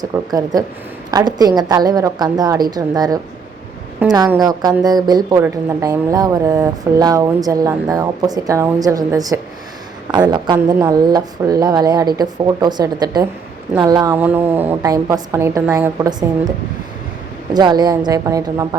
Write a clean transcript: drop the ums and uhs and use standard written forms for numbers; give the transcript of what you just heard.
கொடுக்கறது. அடுத்து எங்கள் தலைவர் உட்காந்து ஆடிட்டு இருந்தார். நாங்கள் உட்காந்து பில் போட்டுட்டு இருந்த டைமில் அவர் ஃபுல்லாக ஊஞ்சல், அந்த ஆப்போசிட்டில் ஊஞ்சல் இருந்துச்சு, அதில் உட்காந்து நல்லா ஃபுல்லாக விளையாடிட்டு ஃபோட்டோஸ் எடுத்துகிட்டு நல்லா அவனும் டைம் பாஸ் பண்ணிகிட்டு இருந்தான். எங்கள் கூட சேர்ந்து ஜாலியாக என்ஜாய் பண்ணிகிட்டு இருந்தான்.